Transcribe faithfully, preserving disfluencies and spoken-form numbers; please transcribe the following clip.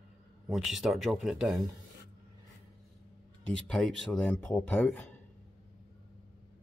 Once you start dropping it down, these pipes will then pop out.